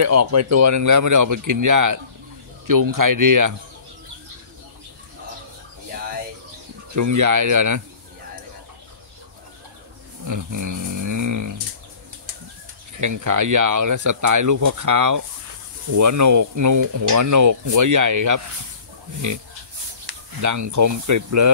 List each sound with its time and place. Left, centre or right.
0.0 s speech: right
7.0 s speech: right
10.2 s roaring cats: right
13.0 s speech: right
20.1 s speech: right